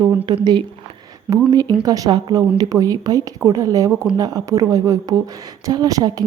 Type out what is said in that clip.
ఉంటుంది. భూమి ఇంకా షాక్లో ఉండిపోయి పైకి కూడా లేవకుండా అపూర్వ వైపు చాలా షాకింగ్.